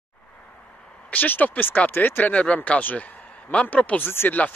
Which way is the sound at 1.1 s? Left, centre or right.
Left.